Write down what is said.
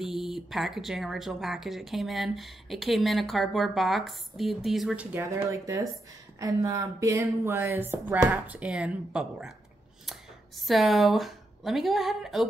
The packaging, original package it came in. It came in a cardboard box. These were together like this, and the bin was wrapped in bubble wrap. So let me go ahead and open.